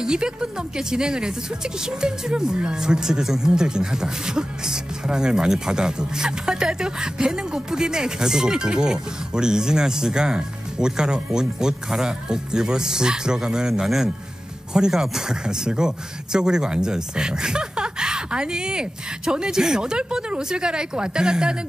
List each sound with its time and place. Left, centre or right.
0.0 s speech: centre